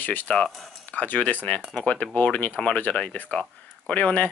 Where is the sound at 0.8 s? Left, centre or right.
Left.